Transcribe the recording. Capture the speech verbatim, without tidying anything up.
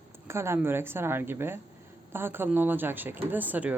Kalem börek sarar gibi daha kalın olacak şekilde sarıyorum.